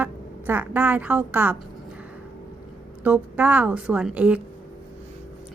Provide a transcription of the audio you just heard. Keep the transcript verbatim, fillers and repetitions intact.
จะได้เท่ากับ ลบเก้าส่วน x.